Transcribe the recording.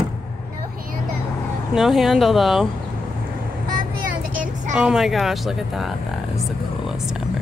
No handle though. No handle though. Probably on the inside. Oh my gosh, look at that. That is the coolest ever.